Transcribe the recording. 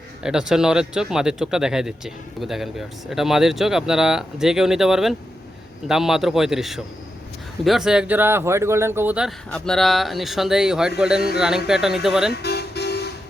এটা হচ্ছে নরের চোখ, মাদির চোখটা দেখাই দিচ্ছি। দেখেন ভিউয়ার্স, এটা মাদির চোখ, আপনারা যে কেউ নিতে পারবেন, দাম মাত্র 3500। ভিউয়ার্স, এক জোড়া হোয়াইট গোল্ডেন কবুতর, আপনারা নিঃসন্দেহে এই white golden running পেয়ারটা নিতে পারেন।